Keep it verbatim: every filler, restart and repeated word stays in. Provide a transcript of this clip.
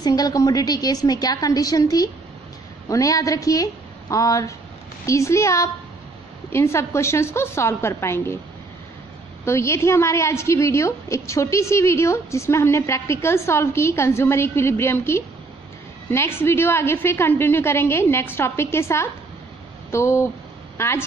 Single commodity case में क्या condition थी, उन्हें याद रखिए और ईजिली आप इन सब क्वेश्चंस को सॉल्व कर पाएंगे। तो ये थी हमारी आज की वीडियो, एक छोटी सी वीडियो जिसमें हमने प्रैक्टिकल सॉल्व की कंज्यूमर इक्विलिब्रियम की। नेक्स्ट वीडियो आगे फिर कंटिन्यू करेंगे नेक्स्ट टॉपिक के साथ। तो आज।